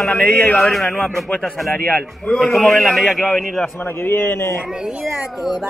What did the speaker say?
La medida y va a haber una nueva propuesta salarial. ¿Cómo ven la medida que va a venir la semana que viene? La medida que va